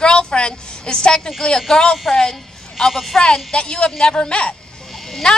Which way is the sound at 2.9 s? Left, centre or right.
Centre.